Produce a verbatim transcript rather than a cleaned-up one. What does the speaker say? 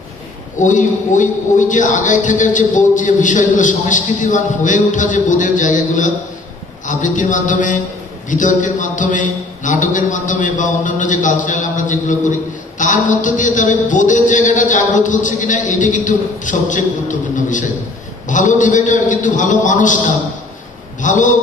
ওই ওই ওই যে আগায় থাকার যে বোধ, যে বিষয়গুলো, সংস্কৃতিবান হয়ে ওঠা যে বোধের জায়গাগুলো আবৃত্তির মাধ্যমে, বিতর্কের মাধ্যমে, নাটকের মাধ্যমে বা অন্যান্য যে কালচারাল আমরা যেগুলো করি তার মধ্যে দিয়ে তার ওই বোধের জায়গাটা জাগ্রত হচ্ছে কিনা, এটা কিন্তু সবচেয়ে গুরুত্বপূর্ণ বিষয়। ভালো ডিবেটার কিন্তু ভালো মানুষ না, ভালো।